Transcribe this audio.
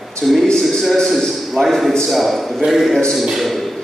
To me, success is life itself, the very essence of it.